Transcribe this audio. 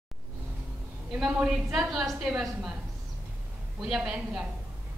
He memoritzat les teves mans. Vull aprendre.